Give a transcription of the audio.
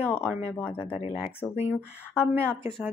और मैं बहुत ज़्यादा रिलैक्स हो गई हूँ। अब मैं आपके साथ।